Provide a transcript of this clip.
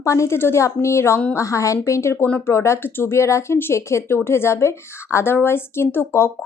পানিতে যদি আপনি রং হ্যান্ড পেইন্টের কোনো প্রোডাক্ট চুবিয়ে রাখেন সেক্ষেত্রে উঠে যাবে, আদারওয়াইজ কিন্তু।